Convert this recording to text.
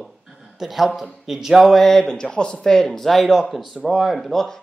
that helped him. You had Joab and Jehoshaphat and Zadok and Seraiah and Benaiah.